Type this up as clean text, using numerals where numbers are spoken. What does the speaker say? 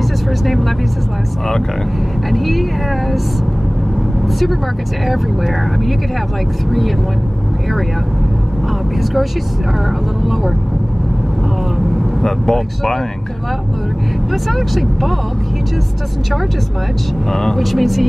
His first name, Levy's his last name. Okay. And he has supermarkets everywhere. I mean, you could have like three in one area. His groceries are a little lower. Bulk buying. They're a lot lower. No, it's not actually bulk. He just doesn't charge as much, which means he